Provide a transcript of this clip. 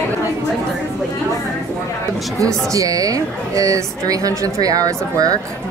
Bustier is 303 hours of work.